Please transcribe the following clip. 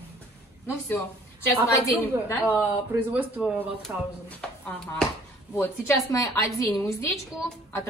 Ну все, сейчас мы оденем, да? Производство Вальдхаузен. Ага. Вот, сейчас мы оденем уздечку,